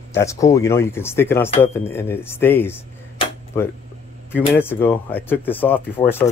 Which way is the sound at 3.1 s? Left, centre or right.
Centre.